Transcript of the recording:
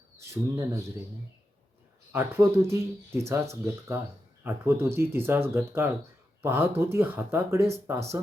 शून्य नजरेने. आठवत होती तिचाच गतकाळ, आठवत होती तिचाच गतकाळ, पाहत होती हाताकडेच तासन.